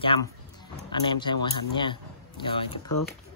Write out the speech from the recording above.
Anh em xem ngoại hình nha. Rồi kích thước.